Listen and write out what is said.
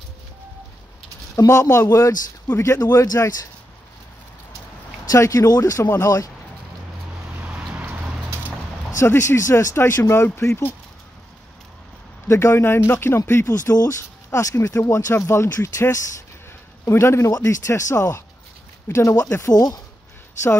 And mark my words, we'll be getting the words out. Taking orders from on high. So this is Station Road, people. They're going out knocking on people's doors, asking if they want to have voluntary tests. And we don't even know what these tests are. We don't know what they're for. So